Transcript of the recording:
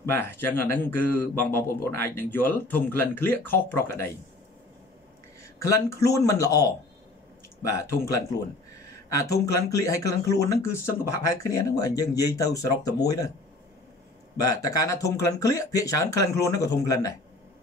បាទ អញ្ចឹងអាហ្នឹងគឺបងប្អូនអាចនឹងយល់ ធុំក្លិនក្លៀកខុសប្រក្រតី ក្លិនខ្លួនមិនល្អ។ បាទ ធុំក្លិនខ្លួន អាធុំក្លិនក្លៀកហើយក្លិនខ្លួនហ្នឹងគឺសឹងប្រហាក់ប្រហែលគ្នាហ្នឹង បើយើងនិយាយទៅសរុបតែមួយទៅ។ បាទ តែកាលណាធុំក្លិនក្លៀក ភាគច្រើនក្លិនខ្លួនហ្នឹងក៏ធុំក្លិនដែរ។